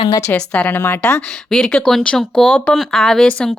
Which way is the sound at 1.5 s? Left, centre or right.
Centre.